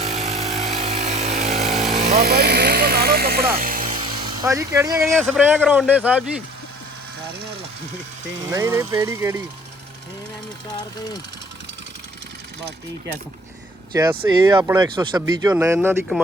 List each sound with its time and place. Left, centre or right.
0.2 s power tool: centre
0.5 s a sound: centre
0.8 s a sound: centre
1.5 s vehicle: centre
2.0 s helicopter: right; by 5.1 s centre
5.1 s a man's voice: centre
8.4 s speech: centre
13.9 s speech: centre